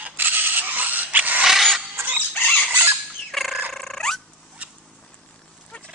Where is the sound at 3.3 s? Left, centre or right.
Centre.